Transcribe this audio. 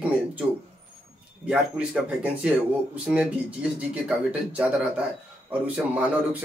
में जो बिहार पुलिस का वैकेंसी है वो उसमें भी GS GK का वेटेज ज़्यादा रहता है और उसे मानव रूप से।